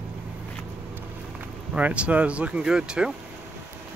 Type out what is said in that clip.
Right side is looking good too.